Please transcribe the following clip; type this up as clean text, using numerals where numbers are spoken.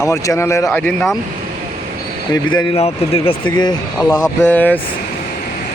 আমার চ্যানেলের আইডির নাম। আমি বিদায় নিলাম আপনাদের কাছ থেকে। আল্লাহ হাফেজ।